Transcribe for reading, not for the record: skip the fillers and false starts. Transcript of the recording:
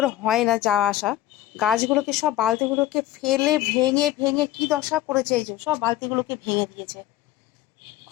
হয় না যাওয়া আসা। গাছগুলোকে সব বালতিগুলোকে ফেলে ভেঙে ভেঙে কি দশা করেছে, এই যে সব বালতিগুলোকে ভেঙে দিয়েছে।